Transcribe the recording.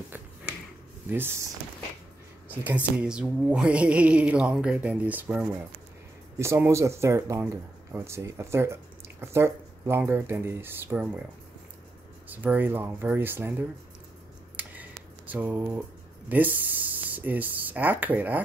This, as you can see, is way longer than the sperm whale. It's almost a third longer, I would say. A third longer than the sperm whale. It's very long, very slender. So this is accurate.